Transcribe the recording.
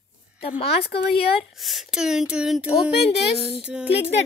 The mask over here. Open this, click the